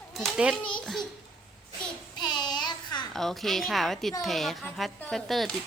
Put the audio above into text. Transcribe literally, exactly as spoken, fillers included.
สเต็ต นี่ติดติดแผลค่ะ โอเคค่ะไว้ติดแผลค่ะพลาสเตอร์ติด